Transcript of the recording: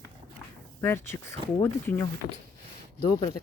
Перчик сходить, у нього тут добра така.